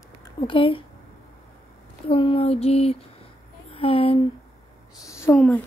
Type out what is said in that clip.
Okay, emojis and so much.